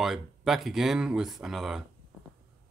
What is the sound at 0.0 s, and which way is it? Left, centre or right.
Speech, centre.